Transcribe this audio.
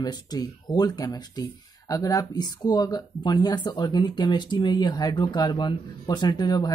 Chemistry, whole chemistry. अगर आप इसको अगर बढ़िया से ऑर्गेनिक केमिस्ट्री में ये hydrocarbon, percentage of.